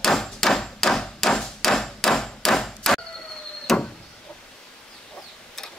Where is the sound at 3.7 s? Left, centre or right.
Centre.